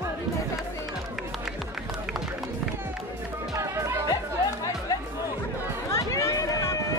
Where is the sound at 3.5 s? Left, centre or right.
Right.